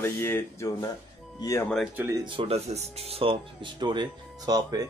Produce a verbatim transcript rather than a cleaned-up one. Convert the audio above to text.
ये जो ना ये हमारा एक्चुअली छोटा सा शॉप स्टोर है, शॉप है।